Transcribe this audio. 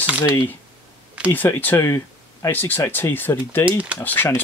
This is the E32 868T30D. I've shown this.